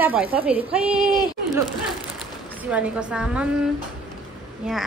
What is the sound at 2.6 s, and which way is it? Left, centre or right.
Speech, centre.